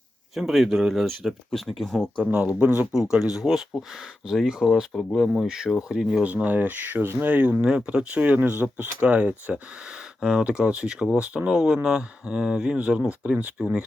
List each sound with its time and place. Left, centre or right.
0.3 s a man's voice: centre
2.2 s speech: centre
2.9 s speech: centre
4.9 s a man's voice: centre
5.5 s speech: centre
6.2 s speech: right
7.7 s speech: centre
10.2 s speech: centre